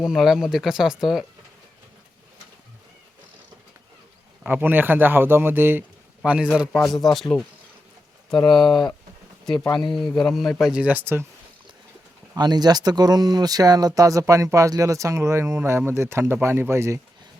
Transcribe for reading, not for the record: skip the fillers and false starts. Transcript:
उन्हाळ्यामध्ये कसं असतं, आपण एखाद्या हौदामध्ये पाणी जर पाजत असलो तर ते पाणी गरम नाही पाहिजे जास्त आणि जास्त करून शेळ्यांना ताजं पाणी पाजलेलं चांगलं राहील. उन्हाळ्यामध्ये थंड पाणी पाहिजे.